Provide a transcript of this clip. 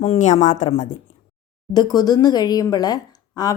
മുങ്ങിയാൽ മാത്രം മതി. ഇത് കുതിർന്ന് കഴിയുമ്പോൾ ആ.